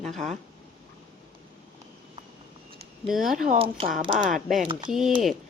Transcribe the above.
นะคะ เนื้อทองฝาบาทแบ่งที่